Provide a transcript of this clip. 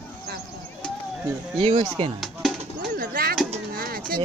ఈ వయసుకేనా? రాగదమ్మా.